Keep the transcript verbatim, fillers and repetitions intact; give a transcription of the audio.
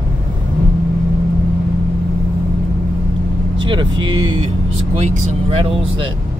It's got a few squeaks and rattles that